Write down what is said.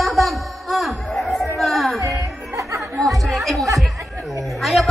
Bang. Musrik, musrik. Ayo.